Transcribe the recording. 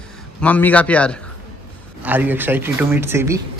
Mummy का प्यार। Are you excited to meet Sebi?